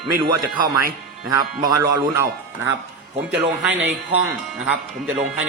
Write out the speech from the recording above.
ไม่รู้ว่าจะเข้าไหมนะครับมารอลุ้นเอานะครับ ผมจะลงให้ในห้องนะครับ ผมจะลงให้